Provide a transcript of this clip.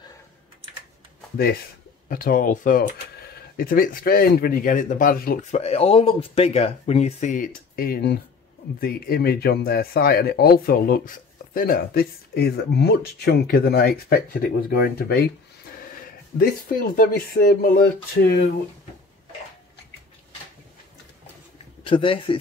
this at all. So it's a bit strange when you get it. The badge looks, it all looks bigger when you see it in the image on their site, and it also looks thinner. This is much chunkier than I expected it was going to be. This feels very similar to this.